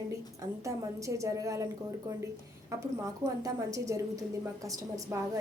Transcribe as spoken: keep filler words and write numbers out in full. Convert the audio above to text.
అంతా మంచి జరగాలని కోరుకోండి. అప్పుడు మాకు అంతా మంచి జరుగుతుంది. మాకు కస్టమర్స్ బాగా.